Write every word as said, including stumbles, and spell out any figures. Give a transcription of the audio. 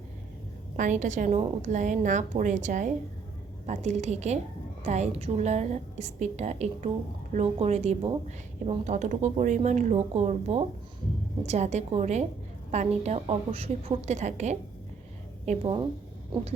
পানিটা যেন উতলায় না পড়ে যায় পাতিল থেকে, তাই চুলার স্পিডটা একটু লো করে দিব এবং ততটুকু পরিমাণ লো করব যাতে করে পানিটা অবশ্যই ফুটতে থাকে এবং।